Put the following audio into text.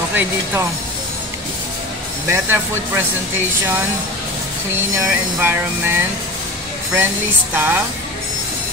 Okay, dito. Better food presentation, cleaner environment, friendly staff.